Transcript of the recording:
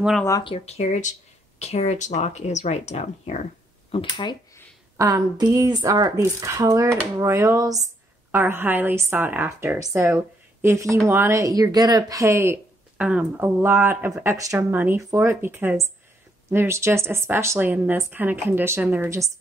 You want to lock your carriage. Carriage lock is right down here. Okay. These colored Royals are highly sought after. So if you want it, you're going to pay a lot of extra money for it because there's just, especially in this kind of condition, there are just